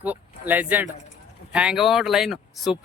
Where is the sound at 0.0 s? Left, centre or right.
Centre.